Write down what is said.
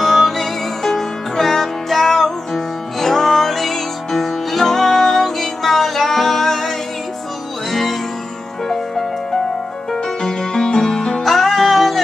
Morning, crept out, yawning, longing my life away. I